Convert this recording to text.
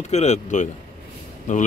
Откаде дојде?